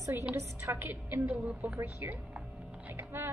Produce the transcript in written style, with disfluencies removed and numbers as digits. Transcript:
So you can just tuck it in the loop over here, like that.